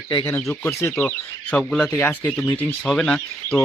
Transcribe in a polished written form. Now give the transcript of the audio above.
এখানে যোগ করছি। তো সবগুলা থেকে আজকে তো মিটিংস হবে না, তো।